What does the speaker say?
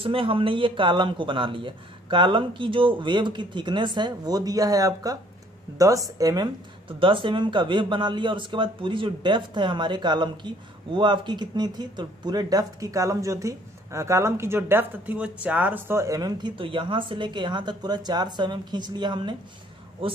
उसमें हमने ये कॉलम को बना लिया। कॉलम की जो वेब की थिकनेस है वो दिया है आपका 10 mm, तो 10 mm का वेब बना लिया। और उसके बाद पूरी जो डेप्थ है हमारे कॉलम की वो आपकी कितनी थी, तो पूरे डेप्थ की कॉलम जो थी, कॉलम की जो डेप्थ थी वो 400 mm थी। तो यहाँ से लेके यहाँ तक पूरा 400 mm खींच लिया हमने।